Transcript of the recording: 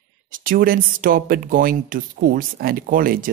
Students stopped going to schools and colleges.